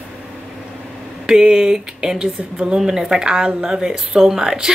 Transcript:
Big and just voluminous. Like, I love it so much.